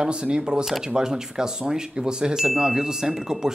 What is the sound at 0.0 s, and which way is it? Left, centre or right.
Speech, centre.